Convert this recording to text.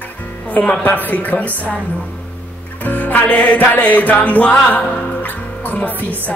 On m'a pas fait comme ça, non. À l'aide, à l'aide à moi, qu'on m'a fait ça.